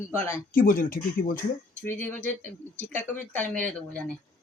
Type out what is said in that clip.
গলায়। কি বলছিল? ঠিকই কি বলছিল? ছুরি দিয়ে বলছে চিৎকার করবি তাহলে মেরে দেবো জানে।